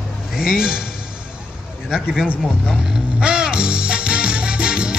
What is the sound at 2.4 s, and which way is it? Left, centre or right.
Speech, centre.